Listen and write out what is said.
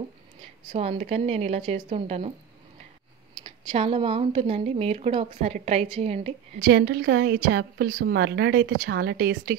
So అందుకని నేను ఇలా చేస్తూ ఉంటాను. చాలా బాగుంటుందండి, మీరు కూడా ఒకసారి ట్రై చేయండి. జనరల్గా ఈ చేప పులుసు మర్నాడైతే చాలా టేస్టీ.